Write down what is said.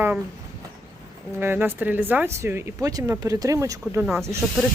На стерилізацію і потім на перетримочку до нас. І щоб перед